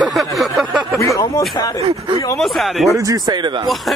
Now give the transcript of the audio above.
We almost had it. We almost had it. What did you say to them?